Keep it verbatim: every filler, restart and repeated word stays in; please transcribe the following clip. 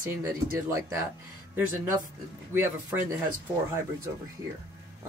Seen that he did like that. There's enough. We have a friend that has four hybrids over here.